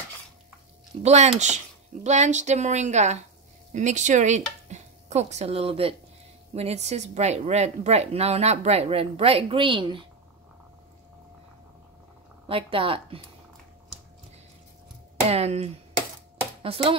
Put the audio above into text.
Blanch the moringa. Make sure it cooks a little bit. When it's just bright red, bright, no, not bright red, bright green. Like that. And as long